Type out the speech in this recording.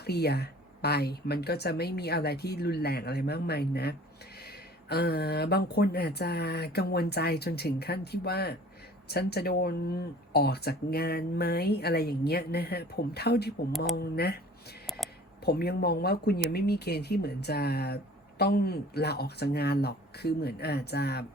เคลียร์ไป มันก็จะไม่มีอะไรที่รุนแรงอะไรมากมายนะ บางคนอาจจะกังวลใจจนถึงขั้นที่ว่า ฉันจะโดนออกจากงานไหมอะไรอย่างเงี้ยนะฮะ ผมเท่าที่ผมมองนะ ผมยังมองว่าคุณยังไม่มีเกณฑ์ที่เหมือนจะต้องลาออกจากงานหรอก คือเหมือนอาจจะ